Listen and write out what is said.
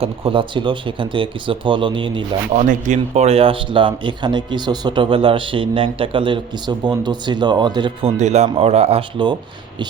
খোলা ছিল, সেখান থেকে কিছু ফলও নিয়ে নিলাম। অনেকদিন পরে আসলাম। এখানে কিছু ছোটবেলার সেই ন্যাংটাকালের কিছু বন্ধু ছিল, ওদের ফোন দিলাম, ওরা আসলো।